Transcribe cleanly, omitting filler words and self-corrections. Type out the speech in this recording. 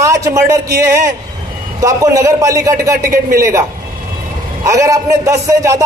5 murder किए हैं तो आपको नगर पालिका का टिकट मिलेगा। अगर आपने 10 से ज्यादा।